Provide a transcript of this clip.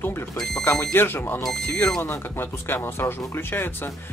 Тумблер, то есть пока мы держим, оно активировано, как мы отпускаем, оно сразу же выключается.